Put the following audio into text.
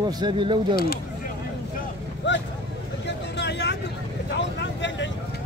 في سبيل الله وداوي.